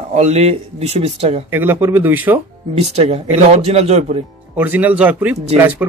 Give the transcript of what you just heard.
Only 220 টাকা। এগুলো পড়বে 220 টাকা। এটা original Jaipuri. Original Jaipuri, price পড়বে।